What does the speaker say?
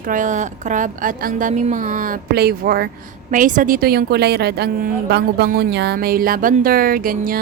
Crab at ang daming mga flavor. May isa dito yung kulay red, ang bango-bango niya. May lavender, ganyan.